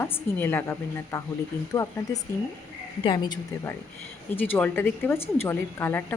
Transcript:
স্কিনে লাগাবেন না, তাহলে কিন্তু আপনাদের স্কিন ড্যামেজ হতে পারে। এই যে জলটা দেখতে পাচ্ছেন, জলের কালারটা।